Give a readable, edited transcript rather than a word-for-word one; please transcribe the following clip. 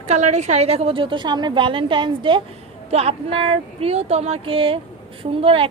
কালারের শাড়ি দেখাবো, যেহেতু সামনে ভ্যালেন্টাইন্স ডে, তো আপনার প্রিয়তমাকে সুন্দর।